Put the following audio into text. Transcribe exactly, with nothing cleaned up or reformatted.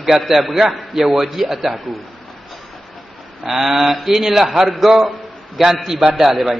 Gatai berah yang wajib atas aku. Ha, inilah harga ganti badal dia panggil.